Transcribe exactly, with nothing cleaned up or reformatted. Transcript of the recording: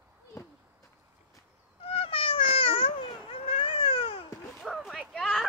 Oh my god.